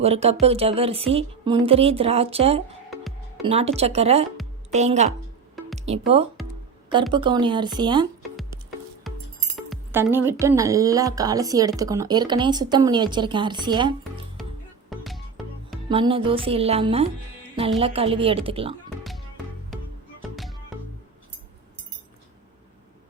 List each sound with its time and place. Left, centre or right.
0.0 s a woman's voice: centre
7.1 s speech: centre
9.1 s music: centre
9.6 s speech: centre
14.8 s music: centre
15.9 s speech: centre
20.3 s music: centre